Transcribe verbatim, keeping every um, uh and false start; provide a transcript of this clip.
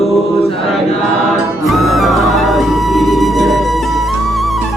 Sainath Maharaj.